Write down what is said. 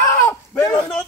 Pero no.